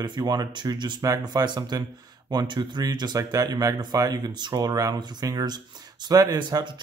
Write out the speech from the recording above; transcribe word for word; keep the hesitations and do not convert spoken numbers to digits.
If you wanted to just magnify something, one, two, three, just like that, you magnify it, you can scroll it around with your fingers. So that is how to